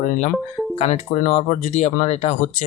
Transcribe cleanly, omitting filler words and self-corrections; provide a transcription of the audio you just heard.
করে নিলাম। কানেক্ট করে নেওয়ার পর যদি আপনার এটা হচ্ছে।